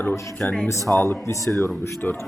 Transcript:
Hoş. Kendimi sağlıklı hissediyorum 3-4.